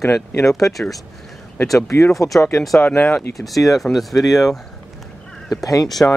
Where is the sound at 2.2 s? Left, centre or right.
Left.